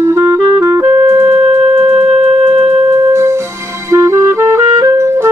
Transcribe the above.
(no speech)